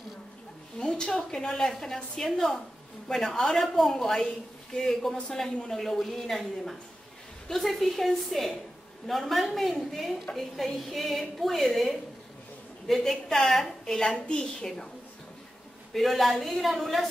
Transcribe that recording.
¿Muchos que no la están haciendo? Bueno, ahora pongo ahí cómo son las inmunoglobulinas y demás. Entonces, fíjense, normalmente esta IgE puede detectar el antígeno, pero la degranulación